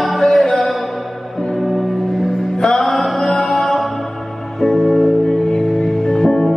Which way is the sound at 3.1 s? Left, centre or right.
Left.